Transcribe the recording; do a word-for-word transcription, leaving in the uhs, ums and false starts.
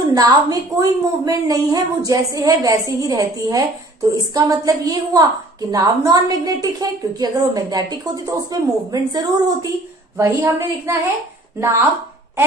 नाव में कोई मूवमेंट नहीं है, वो जैसे है वैसे ही रहती है। तो इसका मतलब ये हुआ कि नाव नॉन मैग्नेटिक है, क्योंकि अगर वो मैग्नेटिक होती तो उसमें मूवमेंट जरूर होती। वही हमने लिखना है, नाव।